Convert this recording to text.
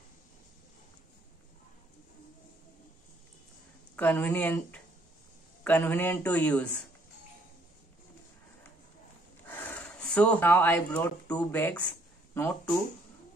Convenient to use. So now I brought two bags, not two.